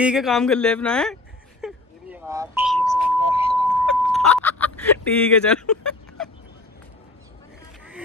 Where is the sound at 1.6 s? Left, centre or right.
Centre.